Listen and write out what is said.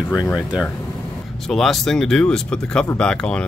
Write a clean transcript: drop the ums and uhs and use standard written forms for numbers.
Ring right there. So last thing to do is put the cover back on.